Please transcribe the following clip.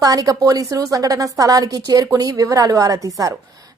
స్థానిక పోలీసులు సంఘటన స్థలానికి చేరుకుని వివరాలు ఆరా తీశారు.